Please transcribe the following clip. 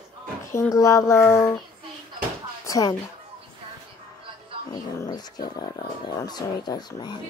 King Lalo 10. And then let's get out of there. I'm sorry guys, my hand.